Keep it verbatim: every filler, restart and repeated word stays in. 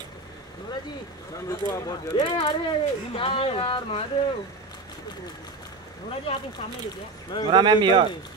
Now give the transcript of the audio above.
Nora ji. Ma'am रुको, आप बहुत ए अरे क्या यार महादेव। नोरा जी, आप सामने देखिए। Nora ma'am here.